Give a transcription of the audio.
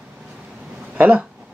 है ना।